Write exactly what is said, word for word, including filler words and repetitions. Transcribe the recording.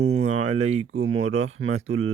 আলাইকুম রহমতুল্লাহ।